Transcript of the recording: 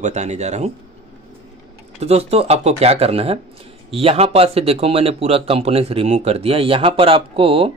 बताने जा रहा हूँ। तो दोस्तों आपको क्या करना है, यहाँ पर से देखो मैंने पूरा कंपोनेंट्स रिमूव कर दिया। यहाँ पर आपको